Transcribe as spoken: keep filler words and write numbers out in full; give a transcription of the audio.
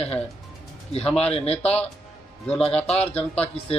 हैं कि हमारे नेता जो लगातार जनता की सेवा।